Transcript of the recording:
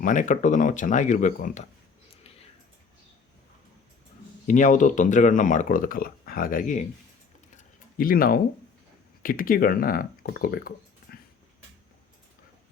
ಮನೆ ಕಟ್ಟೋದು ನಾವು ಚೆನ್ನಾಗಿರಬೇಕು ಅಂತ, ಇನ್ಯಾವುದೋ ತೊಂದರೆಗಳನ್ನ ಮಾಡ್ಕೊಳ್ಳೋದಕ್ಕಲ್ಲ. ಹಾಗಾಗಿ ಇಲ್ಲಿ ನಾವು ಕಿಟಕಿಗಳನ್ನ ಕೊಟ್ಕೋಬೇಕು.